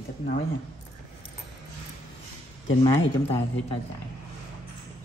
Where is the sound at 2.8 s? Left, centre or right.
Centre.